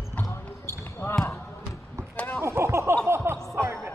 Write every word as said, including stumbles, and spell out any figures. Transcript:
Ah. Sorry, man.